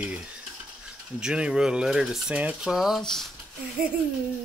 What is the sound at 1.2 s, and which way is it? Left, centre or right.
Speech, centre.